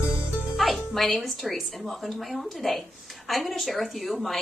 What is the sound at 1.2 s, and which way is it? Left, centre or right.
A woman's voice, centre.